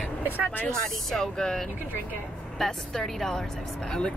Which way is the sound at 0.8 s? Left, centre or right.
Centre.